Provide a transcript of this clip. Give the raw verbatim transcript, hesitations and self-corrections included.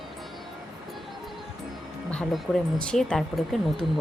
ভালো করে মুছিয়ে তারপর ওকে নতুন।